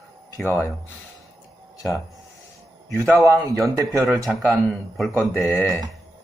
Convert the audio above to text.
비가 와요. 자, 유다왕 연대표를 잠깐 볼 건데,